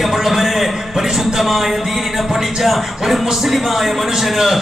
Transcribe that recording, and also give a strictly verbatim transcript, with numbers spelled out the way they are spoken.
പ്രിയമുള്ളവരെ, പരിശുദ്ധമായ ദീനിനെ പഠിച്ച ഒരു മുസ്ലിമായ മനുഷ്യന്.